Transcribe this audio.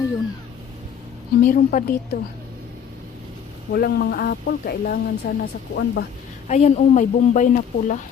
Yun. Meron pa dito. Walang mga apple, kailangan sana sa kuan ba. Ayan oh, may bombay na pula.